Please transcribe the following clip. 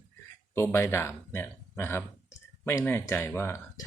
ตัวใบดาบเนี่ยนะครับ ไม่แน่ใจว่า